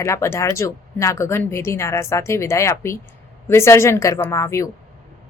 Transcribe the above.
પધારજો ના ગગનભેદી નારા સાથે વિદાય આપી વિસર્જન કરવામાં આવ્યું.